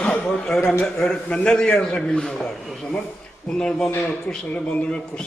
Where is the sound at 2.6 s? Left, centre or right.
Centre.